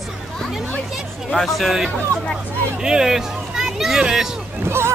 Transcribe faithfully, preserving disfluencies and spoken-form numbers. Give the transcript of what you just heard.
Waar is uh, Hier is. Hier is.